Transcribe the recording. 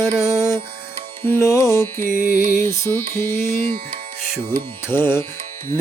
लोकी सुखी, शुद्ध.